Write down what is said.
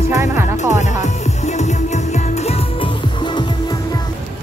ช่ายมหานครนะคะ